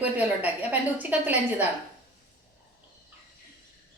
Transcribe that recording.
പോലെ ഉണ്ടാക്കി. അപ്പോൾ എന്റെ ഉച്ചക്കത്തെ ലഞ്ച് ഇതാണ്.